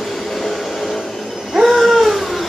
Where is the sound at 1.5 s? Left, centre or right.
Centre.